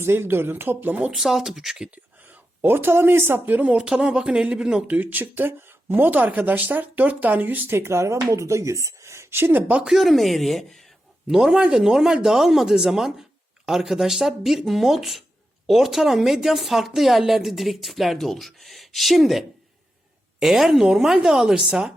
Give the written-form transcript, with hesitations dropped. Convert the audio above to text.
54'ün toplamı 36,5 ediyor. Ortalama hesaplıyorum. Ortalama bakın 51.3 çıktı. Mod arkadaşlar 4 tane 100 tekrarı var. Modu da 100. Şimdi bakıyorum eğriye. Normalde normal dağılmadığı zaman arkadaşlar bir mod, ortalama, medyan farklı yerlerde direktiflerde olur. Şimdi eğer normal dağılırsa.